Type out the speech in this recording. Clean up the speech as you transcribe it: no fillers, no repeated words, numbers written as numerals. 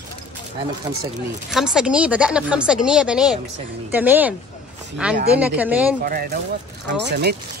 عامل 5 جنيه. 5 جنيه، بدأنا ب 5 جنيه يا بنات. 5 جنيه. تمام. في عندنا كمان الفرع دوت 5 متر.